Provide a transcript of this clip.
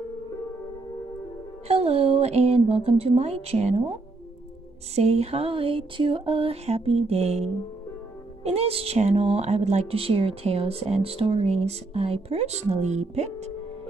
Hello and welcome to my channel. Say hi to a happy day. In this channel, I would like to share tales and stories I personally picked.